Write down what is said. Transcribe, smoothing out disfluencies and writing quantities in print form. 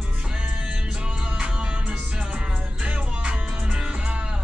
Flames all on the side, they wonder.